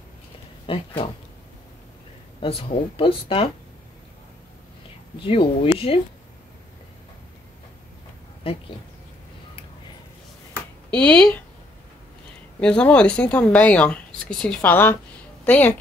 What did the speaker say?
Aqui, ó. As roupas, tá? De hoje. Aqui. E, meus amores, tem também, ó, esqueci de falar, tem aqui.